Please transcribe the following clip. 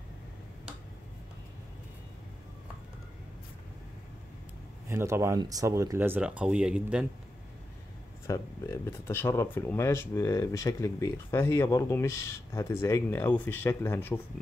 هنا طبعا صبغة الأزرق قوية جدا، فبتتشرب في القماش بشكل كبير، فهي برضو مش هتزعجني قوي في الشكل. هنشوف.